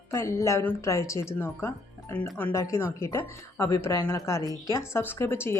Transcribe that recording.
അപ്പോൾ എല്ലാവരും ട്രൈ ചെയ്ത് നോക്കാം. ഉണ്ടാക്കി നോക്കിയിട്ട് അഭിപ്രായങ്ങളൊക്കെ അറിയിക്കുക. സബ്സ്ക്രൈബ് ചെയ്യുക.